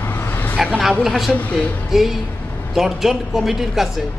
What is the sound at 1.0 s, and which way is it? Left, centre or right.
Speech, centre.